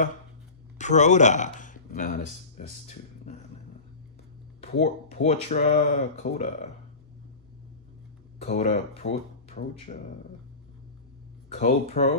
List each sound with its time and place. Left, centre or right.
0.7 s speech: left
4.6 s speech: left
8.4 s speech: left
11.4 s speech: centre